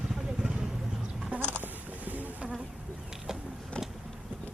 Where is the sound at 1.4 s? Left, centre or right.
Right.